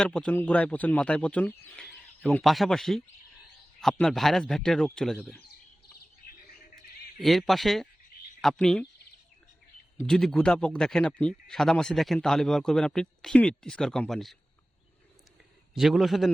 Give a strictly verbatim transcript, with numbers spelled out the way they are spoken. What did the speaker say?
পচন, গোড়ায় পচন, মাথায় পচন এবং পাশাপাশি আপনার ভাইরাস ব্যাকটেরিয়া রোগ চলে যাবে। এর পাশে আপনি যদি গুদাপক দেখেন, আপনি সাদামাছি দেখেন, তাহলে ব্যবহার করবেন আপনি থিমিট স্কোয়ার কোম্পানির, যেগুলো ওষুধের।